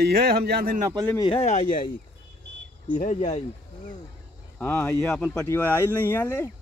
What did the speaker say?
यह हम जानते हैं नपले में यह आई आई यह जाई। हाँ, यह अपन पटिया आइल नहीं आले।